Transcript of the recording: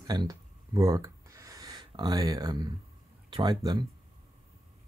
And work. I tried them.